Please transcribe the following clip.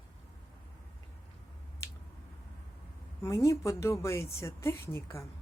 Мені подобається техніка.